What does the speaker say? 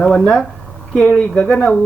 ಸ್ವರವನ್ನ ಕೇಳಿ ಗಗನವು.